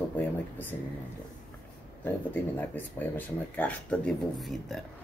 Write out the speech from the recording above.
O poema que você me mandou. Então eu vou terminar com esse poema, chama Carta Devolvida.